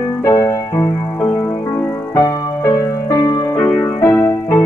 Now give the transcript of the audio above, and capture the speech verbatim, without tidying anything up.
(no speech)